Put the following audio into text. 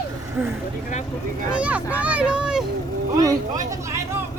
สวัสดีครับ ไม่อยากได้เลย ถอยตั้งหลายรอบ